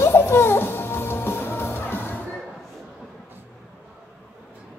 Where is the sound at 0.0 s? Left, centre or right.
Left.